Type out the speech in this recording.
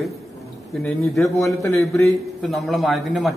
പിന്നെ ഇനി ഇതേപോലത്തെ ലൈബ്രറി ഇപ്പൊ നമ്മളെ മഅദിന്റെ.